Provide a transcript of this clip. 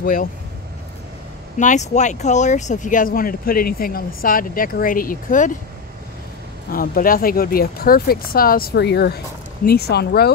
Wheel. Nice white color, so if you guys wanted to put anything on the side to decorate it, you could. But I think it would be a perfect size for your Nissan Rogue.